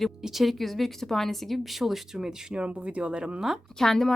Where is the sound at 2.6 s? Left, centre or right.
Right.